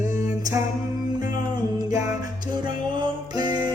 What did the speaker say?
อนทำนองอยากจะร้องเพล